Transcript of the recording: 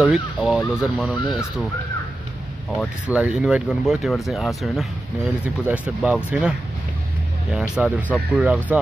अब लोजर मनाउने यस्तो अब त्यसको लागि इन्भाइट गर्नुभयो, त्यही भएर चाहिँ आएको छु होइन। अनि अहिले चाहिँ पूजा स्टार्ट भएको छैन, यहाँ साथीहरू सब कुरिरहेको छ।